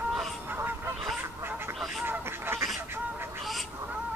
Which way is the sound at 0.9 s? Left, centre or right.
Centre.